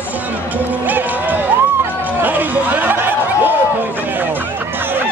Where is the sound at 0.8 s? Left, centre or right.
Right.